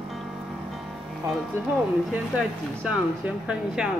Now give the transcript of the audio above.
好了之后，我们先在纸上先喷一下。